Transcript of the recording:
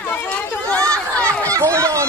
Hold on.